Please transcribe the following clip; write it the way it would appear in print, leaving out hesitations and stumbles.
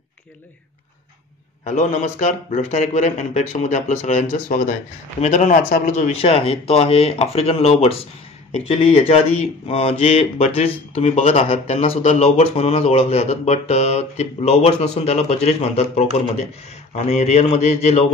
केलंय. हॅलो, नमस्कार. Blue star aquarium and पेट शोमध्ये आपलं सगळ्यांचं स्वागत आहे. तर मित्रांनो, आजचा आपला जो विषय आहे तो आहे African love birds. Actually याच्या आधी जे बजरीज तुम्ही बघत आहात त्यांनासुद्धा लव बर्ड्स म्हणूनच ओळखले जातात, बट ते लव बर्ड्स नसून त्याला बजरीज म्हणतात प्रॉपरमध्ये. आणि रिअलमध्ये जे लव